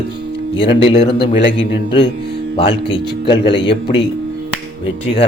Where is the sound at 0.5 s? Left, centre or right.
Left.